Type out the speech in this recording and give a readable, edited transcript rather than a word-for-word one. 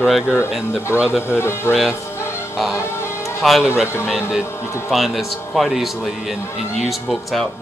Greger and the Brotherhood of Breath. Highly recommended. You can find this quite easily in used books out